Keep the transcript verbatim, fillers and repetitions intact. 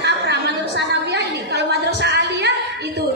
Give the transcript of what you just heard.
Hafra, Madrasah Sanawiyah ini. Kalau Madrasah Aliyah itu.